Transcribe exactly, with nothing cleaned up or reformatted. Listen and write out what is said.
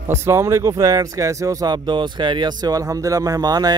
अस्सलाम वालेकुम फ्रेंड्स, कैसे हो सब दोस्त, खैरियत से हो? अल्हम्दुलिल्लाह मेहमान आए।